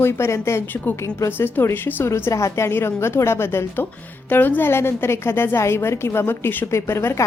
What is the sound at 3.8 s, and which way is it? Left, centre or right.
A woman's voice, left.